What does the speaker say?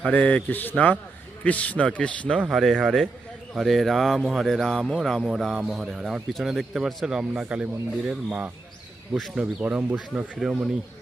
হরে কৃষ্ণ কৃষ্ণ কৃষ্ণ হরে হরে, হরে রাম হরে রাম রাম রাম হরে হরে। আমার পিছনে দেখতে পাচ্ছেন রমনা কালী মন্দিরের মা বৈষ্ণবী, পরম বৈষ্ণব শিরোমণি।